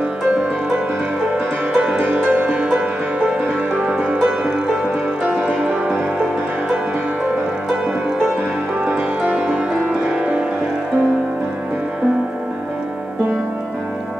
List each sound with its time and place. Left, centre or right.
1.7 s music: centre
8.8 s music: right